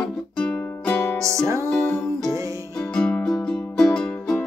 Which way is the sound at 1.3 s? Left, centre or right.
Right.